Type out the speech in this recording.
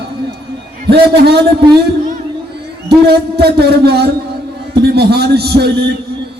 হে মহান বীর দুরন্ত দরবার, তুমি মহান সৈনিক।